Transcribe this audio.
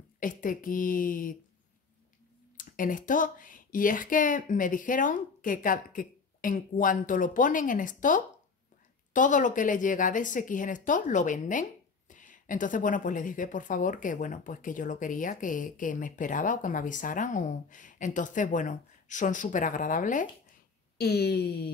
este kit en stock. Y es que me dijeron que en cuanto lo ponen en stock, todo lo que les llega de ese kit en stock lo venden. Entonces, bueno, pues les dije por favor que, bueno, pues que yo lo quería, que me esperaba o que me avisaran. Entonces, bueno, son súper agradables. Y